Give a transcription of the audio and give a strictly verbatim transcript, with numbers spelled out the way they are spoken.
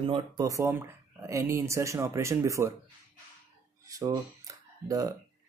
Not performed any insertion operation before. So the